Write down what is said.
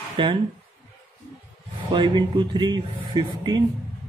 10, 5 into 3 15.